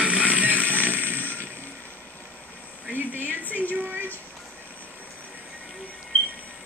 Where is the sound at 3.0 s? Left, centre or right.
Right.